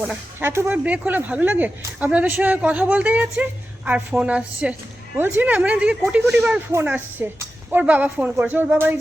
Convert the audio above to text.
না, এতবার ব্রেক হলে ভালো লাগে? আপনাদের সঙ্গে কথা বলতে যাচ্ছে আর ফোন আসছে, বলছি না মানে এদিকে কোটি কোটি বার ফোন আসছে। ওর বাবা ফোন করেছে, ওর বাবা।